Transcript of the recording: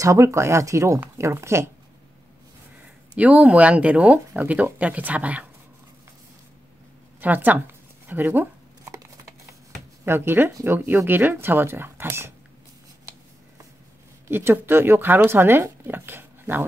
접을 거예요. 뒤로 이렇게 요 모양대로 여기도 이렇게 잡아요. 잡았죠? 자, 그리고 여기를 접어줘요. 다시 이쪽도 요 가로선을 이렇게.